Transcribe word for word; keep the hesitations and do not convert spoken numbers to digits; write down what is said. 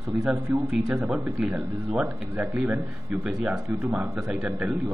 So these are few features about Piklihal. This is what exactly when U P S C asks you to mark the site and tell you.